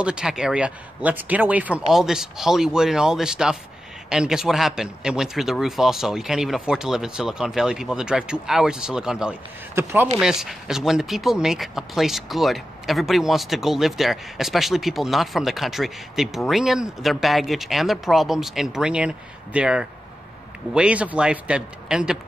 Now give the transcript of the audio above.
A tech area. Let's get away from all this Hollywood and all this stuff. And guess what happened? It went through the roof also. You can't even afford to live in Silicon Valley. People have to drive 2 hours to Silicon Valley. The problem is when the people make a place good, everybody wants to go live there, especially people not from the country. They bring in their baggage and their problems and bring in their ways of life that end up